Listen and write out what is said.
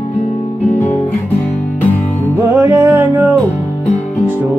But I know.